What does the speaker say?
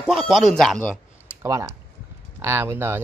Quá quá đơn giản rồi các bạn ạ. A với N.